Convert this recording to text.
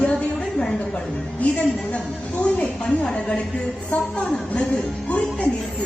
மரியாதையுடன் வழங்கப்படும். இதன் மூலம் தூய்மை பணியாளர்களுக்கு சத்தான உணவு குறித்த நேரத்தில்.